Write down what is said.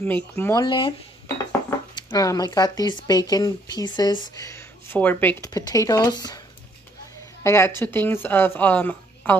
Make mole. I got these bacon pieces for baked potatoes. I got two things of